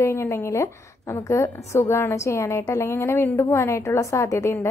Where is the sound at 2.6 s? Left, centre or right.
Left.